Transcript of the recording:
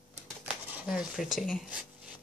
Very pretty.